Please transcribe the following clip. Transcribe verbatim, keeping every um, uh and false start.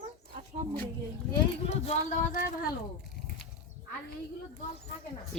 আর সব মরে গিয়ে। এইগুলো জল দেওয়া যায় ভালো, আর এইগুলো জল থাকে না।